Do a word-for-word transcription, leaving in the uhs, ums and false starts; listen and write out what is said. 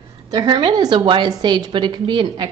The Hermit is a wise sage, but it can be an